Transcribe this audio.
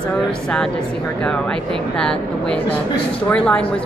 So sad to see her go. I think that the way that the storyline was